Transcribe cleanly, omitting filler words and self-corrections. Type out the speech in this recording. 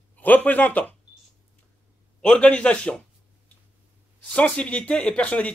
Représentants, organisation, sensibilité et personnalité.